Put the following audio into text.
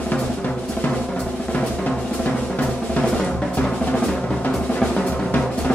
(no speech)